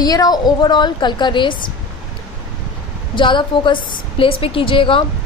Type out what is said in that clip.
ये रहा ओवरऑल कल का रेस। ज़्यादा फोकस प्लेस पे कीजिएगा।